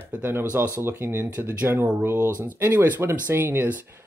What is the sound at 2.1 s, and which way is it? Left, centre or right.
Speech, right.